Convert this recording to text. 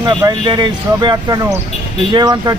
బయలుదేరే శోభయాత్రను విజయవంతం.